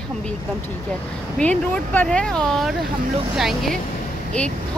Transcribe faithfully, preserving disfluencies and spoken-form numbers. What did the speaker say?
हम भी एकदम ठीक है। मेन रोड पर है और हम लोग जाएंगे एक।